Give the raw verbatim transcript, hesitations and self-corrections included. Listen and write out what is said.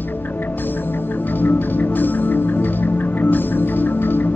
(no speech)